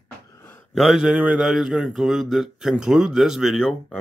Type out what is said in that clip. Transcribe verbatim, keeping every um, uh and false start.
Guys, anyway, that is gonna conclude this, conclude this video.